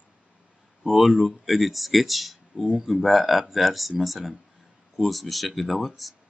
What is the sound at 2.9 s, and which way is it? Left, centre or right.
Speech, centre.